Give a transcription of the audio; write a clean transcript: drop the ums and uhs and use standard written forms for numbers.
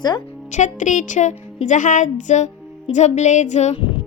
छत्री छ, जहाज झबले झ.